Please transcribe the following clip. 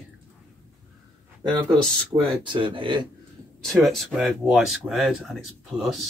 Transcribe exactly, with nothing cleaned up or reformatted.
Then I've got a squared term here, two x squared y squared, and it's plus.